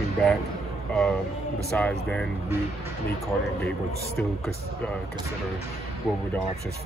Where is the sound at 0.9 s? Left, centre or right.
Centre.